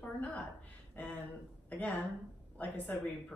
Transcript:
or not. And again, like I said, we